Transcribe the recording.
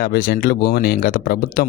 50 సెంట్ల భూమిని గత ప్రభుత్వం.